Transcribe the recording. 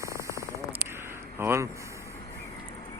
А вон.